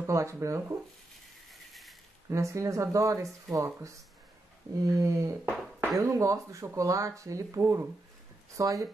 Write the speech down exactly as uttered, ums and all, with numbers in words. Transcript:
Chocolate branco. Minhas filhas adoram esses flocos. E eu não gosto do chocolate, ele puro. Só ele.